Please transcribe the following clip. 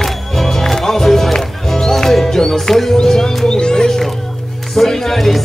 Vamos, Pedro. Yo no soy un chango muy bello, soy nariz.